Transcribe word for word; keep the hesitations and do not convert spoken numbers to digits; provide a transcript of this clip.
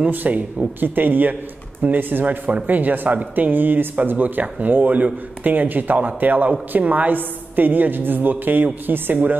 Não sei o que teria nesse smartphone, porque a gente já sabe que tem íris para desbloquear com o olho, tem a digital na tela, o que mais teria de desbloqueio, que segurança